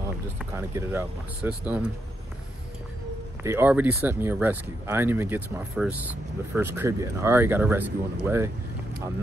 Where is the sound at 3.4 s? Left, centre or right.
Centre.